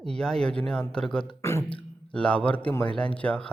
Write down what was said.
या योजनेअंतर्गत लाभार्थी महिलांच्या.